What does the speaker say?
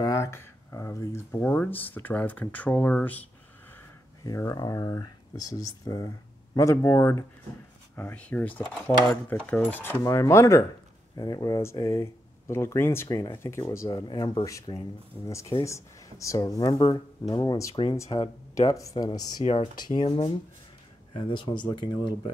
Back of these boards, the drive controllers. This is the motherboard. Here's the plug that goes to my monitor. And it was a little green screen. I think it was an amber screen in this case. So remember when screens had depth and a CRT in them? And this one's looking a little bit